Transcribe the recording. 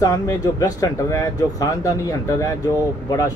पाकिस्तान में जो best Hunter हैं, जो ख़ानदानी हंटर हैं, जो बड़ा।